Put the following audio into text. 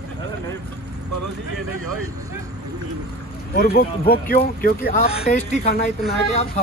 अरे नहीं पड़ोसी, ये नहीं होई। और वो क्यों? क्योंकि आप टेस्टी खाना इतना है कि आप।